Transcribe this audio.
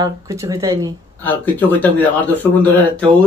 আর কিছু কইতায় নি? আর কিছু কইতাম কি, আমার দর্শক বন্ধুরা, তেও।